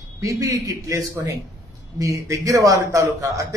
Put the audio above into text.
PPE కిట్లు వేసుకొని మీ దగ్గర వారి తాలూకా.